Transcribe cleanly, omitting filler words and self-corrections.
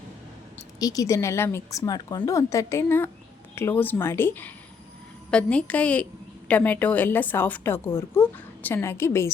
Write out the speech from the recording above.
ಈಗ ಇದನ್ನೆಲ್ಲ ಮಿಕ್ಸ್ ಮಾಡಿಕೊಂಡು ಒಂದು ತಟ್ಟೆನ ಕ್ಲೋಸ್ ಮಾಡಿ ಬದನೆಕಾಯಿ, ಟೊಮೆಟೊ ಎಲ್ಲ ಸಾಫ್ಟ್ ಆಗೋವರೆಗೂ ಚೆನ್ನಾಗಿ.